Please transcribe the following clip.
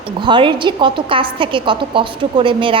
ঘরের যে কত কাজ থাকে, কত কষ্ট করে মেয়েরা।